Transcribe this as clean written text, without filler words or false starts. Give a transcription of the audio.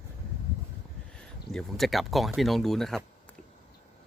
เดี๋ยวผมจะกลับกล้องให้พี่น้องดูนะครับ